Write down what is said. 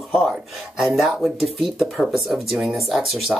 hard, and that would defeat the purpose of doing this exercise.